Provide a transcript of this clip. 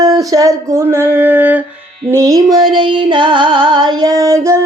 சர்க்குணன் நீமறை நாயகன்.